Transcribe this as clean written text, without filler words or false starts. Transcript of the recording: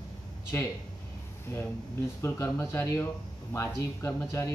છે. મ્યુનિસિપલ કર્મચારીઓ, માજી કર્મચારીઓ.